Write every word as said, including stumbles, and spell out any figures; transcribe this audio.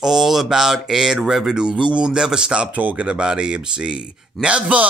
All about ad revenue. Lou will never stop talking about A M C. Never.